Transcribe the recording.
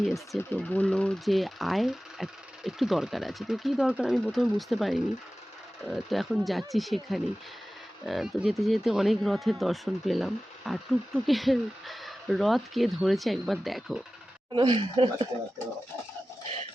এসছে, তো বললো যে আয়, একটু দরকার আছে। তো কী দরকার আমি প্রথমে বুঝতে পারিনি। তো এখন যাচ্ছি সেখানেই। তো যেতে যেতে অনেক রথের দর্শন পেলাম। আর টুকটুকের রথ কে ধরেছে একবার দেখো।